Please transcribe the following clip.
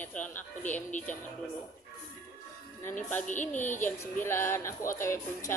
Sinetron aku di MD zaman dulu. Nah, nih pagi ini jam 9 aku OTW Puncak.